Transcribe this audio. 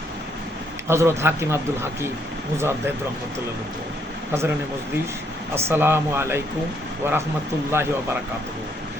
হযরত হাকিম আব্দুল হাকিম মুজাদ্দেদ রহমতুল্লাহ। হাজরানে মজলিস, আসসালামু আলাইকুম ওয়া রাহমাতুল্লাহি ওয়া বারাকাতুহু।